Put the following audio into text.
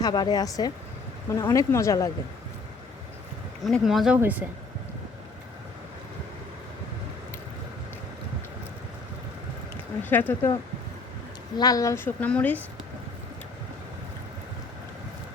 খাবারে আছে, মানে অনেক মজা লাগে, অনেক মজাও হয়েছে। আর সাথে তো লাল লাল শুকনা মরিচ।